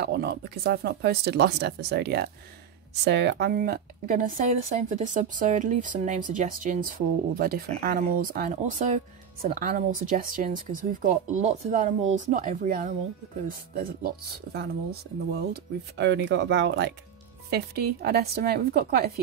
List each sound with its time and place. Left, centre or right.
0.0 s speech: right